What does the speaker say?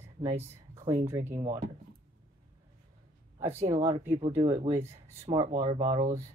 Nice, clean drinking water. I've seen a lot of people do it with smart water bottles.